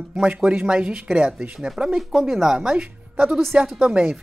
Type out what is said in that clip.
Umas cores mais discretas, né? Pra meio que combinar, mas tá tudo certo também.